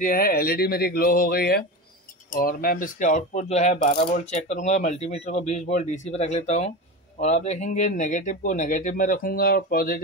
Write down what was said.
ये है एलईडी मेरी ग्लो हो गई है और मैं अब इसके आउटपुट जो है 12 वोल्ट चेक करूंगा। मल्टीमीटर को 20 वोल्ट डीसी पर रख लेता हूं और आप देखेंगे नेगेटिव को नेगेटिव में रखूंगा और पॉजिटिव।